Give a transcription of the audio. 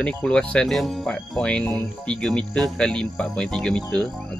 Ni keluasan dia 4.3 meter kali 4.3 meter.